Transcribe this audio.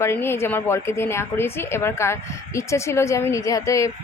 পারিনি, এই যে আমার বরকে দিয়ে নেওয়া করিয়েছি। এবার ইচ্ছা ছিল যে আমি নিজে হাতে।